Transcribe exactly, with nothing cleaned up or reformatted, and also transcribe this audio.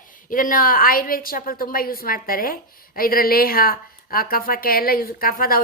ಇದನ್ನು ಆಯುರ್ವೇದಿಕ್ ಶಾಪಲ್ಲಿ ತುಂಬ ಯೂಸ್ ಮಾಡ್ತಾರೆ. ಇದರ ಲೇಹ, ಆ, ಕಫಕ್ಕೆ ಎಲ್ಲ ಯೂಸ್, ಕಫದ.